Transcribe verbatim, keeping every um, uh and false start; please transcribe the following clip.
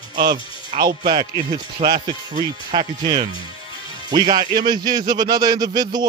of Outback in his plastic-free packaging. We got images of another individual.